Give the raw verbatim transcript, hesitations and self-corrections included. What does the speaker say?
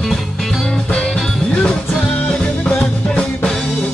You can try to get me back, baby.